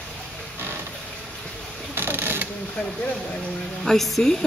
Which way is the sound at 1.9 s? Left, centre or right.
Right.